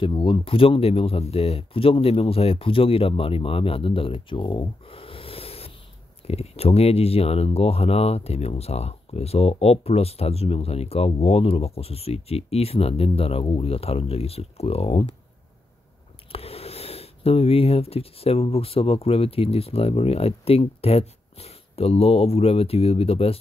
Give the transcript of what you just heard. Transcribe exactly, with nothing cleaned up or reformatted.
제목은 부정대명사인데 부정대명사의 부정이란 말이 마음에 안 든다 그랬죠. 정해지지 않은 거 하나 대명사. 그래서 a 플러스 단수명사니까 one으로 바꿔 쓸 수 있지 it은 안 된다라고 우리가 다룬 적이 있었고요. So we have fifty-seven books about gravity in this library. I think that the law of gravity will be the best.